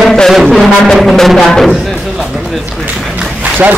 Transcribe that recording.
CMR Technical Campus. Sir.